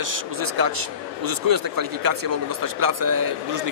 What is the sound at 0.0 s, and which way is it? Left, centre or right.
A man's voice, right.